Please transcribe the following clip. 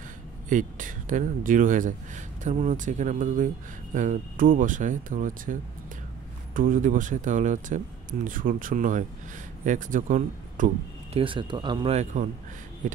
8, তাই না? 0 হয়ে যায়। তার মানে হচ্ছে এখানে আমরা যদি 2 বসাই, তাহলে হচ্ছে 2 যদি বসাই তাহলে হচ্ছে শূন্য হয় এক্স যখন 2, ঠিক আছে? তো আমরা এখন এটা।